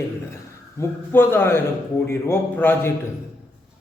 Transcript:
30,000 கோடி ரூபா ப்ராஜெக்ட் அது.